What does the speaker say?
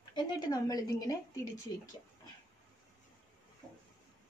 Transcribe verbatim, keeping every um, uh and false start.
എന്നിട്ട് നമ്മളിതിങ്ങനെ തിരിച്ച് വയ്ക്കുക.